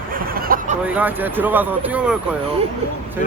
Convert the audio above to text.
저희가 이제 들어가서 찍어볼 거예요.